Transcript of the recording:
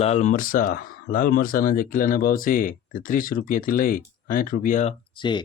લાલ મરચાં. લાલ મરચાંના જે કિલોના ભાવ છે તે 30 રૂપિયાથી લઈ 60 રૂપિયા છે.